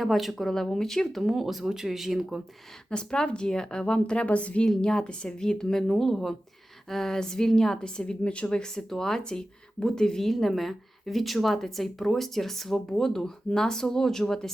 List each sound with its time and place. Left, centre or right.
0.0 s a woman's voice: centre
1.2 s speech: centre
2.9 s a woman's voice: left
10.3 s a woman's voice: centre